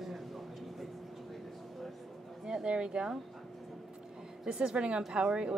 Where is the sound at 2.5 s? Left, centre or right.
Right.